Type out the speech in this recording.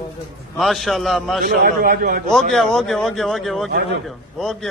ماشاءاللہ، ماشاءاللہ۔ ہو گیا، ہو گیا، ہو گیا، ہو گیا، ہو گیا، ہو گیا، ہو گیا۔